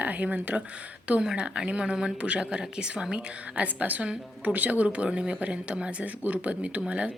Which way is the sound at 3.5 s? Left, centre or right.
Right.